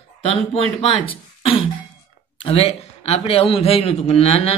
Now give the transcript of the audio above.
3.5. હવે આપણે આવું થયું હતું કે નાના.